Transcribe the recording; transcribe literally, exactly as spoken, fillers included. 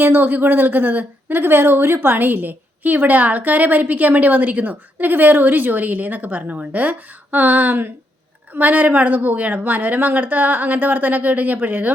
നോക്കിക്കൊണ്ട് നിൽക്കുന്നത്? നിനക്ക് വേറെ ഒരു പണിയില്ലേ? ഇവിടെ ആൾക്കാരെ ഭരിപ്പിക്കാൻ വേണ്ടി വന്നിരിക്കുന്നു, നിനക്ക് വേറെ ഒരു ജോലിയില്ലേ എന്നൊക്കെ പറഞ്ഞുകൊണ്ട് മനോരമ അവിടെ നിന്ന് പോവുകയാണ്. അപ്പോൾ മനോരമ അങ്ങനത്തെ അങ്ങനത്തെ വർത്തമാനമൊക്കെ കഴിഞ്ഞപ്പോഴേക്കും.